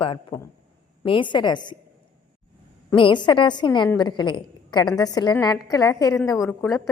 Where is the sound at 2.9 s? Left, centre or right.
Centre.